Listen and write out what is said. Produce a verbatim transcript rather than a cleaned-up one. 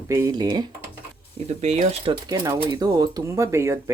ಬೇಯಲಿ. ಇದು ಬೇಯೋಷ್ಟೊತ್ತಿಗೆ ನಾವು ಇದು ತುಂಬ ಬೇಯೋದು.